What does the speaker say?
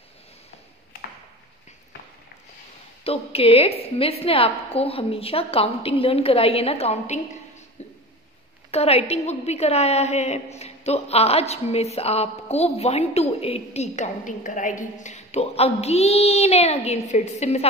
तो kids, miss ने आपको हमेशा काउंटिंग लर्न कराई है ना, काउंटिंग का राइटिंग वर्क भी कराया है। तो आज मिस आपको 1 to 80 counting कराएगी। तो again and again फिर से मिस।